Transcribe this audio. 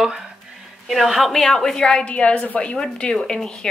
You know, help me out with your ideas of what you would do in here.